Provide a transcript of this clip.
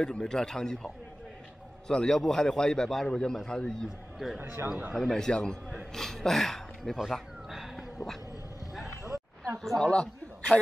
准备这长期跑，算了，要不还得花180块钱买他的衣服。对，箱子还得买箱子。哎呀，没跑上，走吧。好了，开。